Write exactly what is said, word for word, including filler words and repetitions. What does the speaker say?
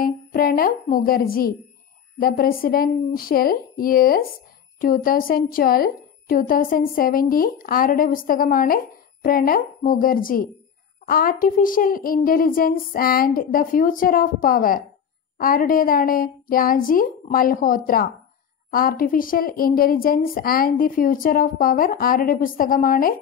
Pranab Mukherjee. The Presidential Years two thousand twelve two thousand seventeen ആരുടെ പുസ്തകമാണ്? Pranab Mukherjee. Artificial Intelligence and the Future of Power ആരുടേതാണ്? Rajiv Malhotra. Artificial Intelligence and the Future of Power ആരുടെ പുസ്തകമാണ്?